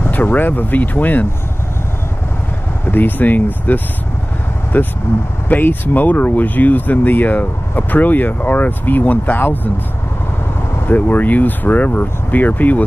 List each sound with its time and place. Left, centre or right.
0.0 s speech: left
2.8 s speech: left
10.9 s speech: left